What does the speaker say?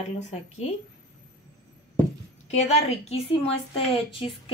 Aquí. Queda riquísimo este cheesecake.